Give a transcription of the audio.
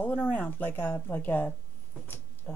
Roll it around like a.